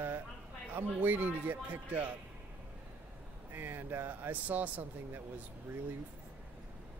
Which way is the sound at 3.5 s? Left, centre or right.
Right.